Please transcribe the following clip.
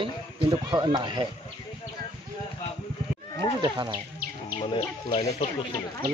কিন্তু নাহে। মইতো দেখা নাই। মানে লাইনে শ্বৰ্ট কৰিছে নেকি?